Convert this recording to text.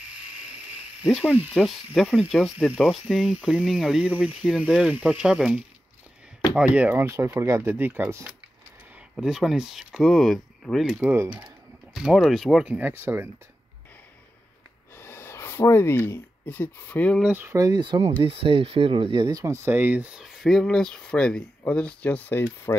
This one just definitely just the dusting, cleaning a little bit here and there and touch up. And oh yeah, also I forgot the decals. But this one is good, really good. Motor is working excellent. Freddy, is it Fearless Freddy? Some of these say Fearless. Yeah, this one says Fearless Freddy. Others just say Freddy.